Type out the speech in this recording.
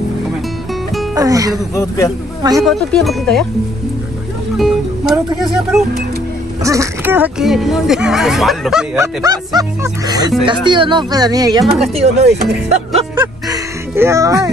Ay. Más con tu pie, poquito, ¿ya? Mano, ¿te quieres ir a Perú? ¿Qué va aquí? Qué malo, pe, ya te pasa. Castigo no, pe, Daniel, llama castigo no, dice. Ya.